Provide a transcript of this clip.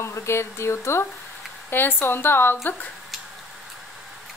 Hamburger diyordu. En sonunda aldık.